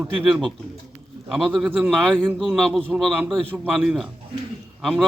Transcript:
রুটিনের মতন। আমাদের কাছে না হিন্দু না মুসলমান, আমরা এসব মানি না। আমরা।